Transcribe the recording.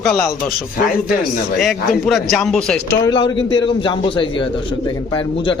লাল দর্শক, একদম পুরো jumbo size. Toy Lahori কিন্তু এরকম জাম্বো সাইজই হয় দর্শক। দেখেন পায়ের মোজাটা।